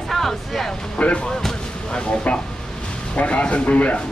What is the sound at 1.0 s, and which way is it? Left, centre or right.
Speech, left.